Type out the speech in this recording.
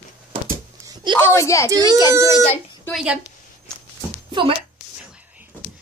Oh yeah, do it again, do it again, do it again. Film it.